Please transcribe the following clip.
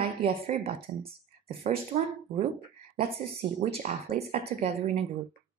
You have three buttons. The first one, Group, lets you see which athletes are together in a group.